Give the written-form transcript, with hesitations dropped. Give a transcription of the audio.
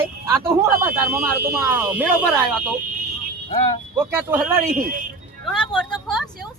આ તો હું બજારમાં મારો તો મેળો પર આવ્યો આ તો. હા. કોકે તો હલવાડી. ડોહા બોર તો ખો સેવું.